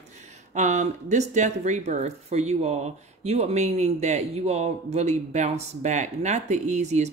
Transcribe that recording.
This death rebirth for you all, you are meaning that you all really bounce back. Not the easiest.